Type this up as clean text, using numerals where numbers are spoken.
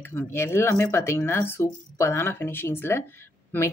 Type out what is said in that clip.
எல்லாமே பார்த்தீங்கன்னா சூப்பரான ஃபினிஷிங்ஸில்.